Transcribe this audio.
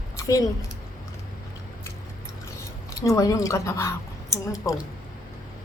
ฟิน ยั่วยุงกันนะภาพมันโป่ง